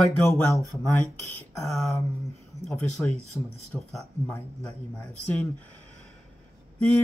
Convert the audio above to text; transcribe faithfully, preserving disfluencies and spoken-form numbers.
Go well for Mike. Um, obviously, some of the stuff that might that you might have seen. He